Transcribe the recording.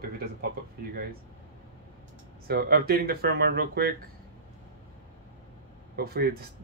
If it doesn't pop up for you guys. So updating the firmware real quick. Hopefully it just